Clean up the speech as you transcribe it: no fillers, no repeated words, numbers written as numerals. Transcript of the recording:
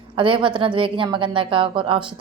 അതേപോലെ തന്നെ അതിലേക്ക് നമുക്ക് എന്താക്കാം, ആവശ്യത്തിന്.